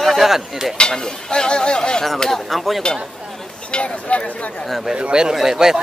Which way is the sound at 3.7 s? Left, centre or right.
Left.